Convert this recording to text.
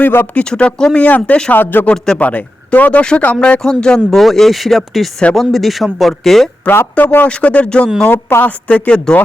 ভাব কিছুটা কমিয়ে আনতে সাহায্য করতে পারে। তো দর্শক, আমরা এখন জানবো এই সিরাপটির সেবনবিধি সম্পর্কে। প্রাপ্তবয়স্কদের জন্য 5 থেকে 10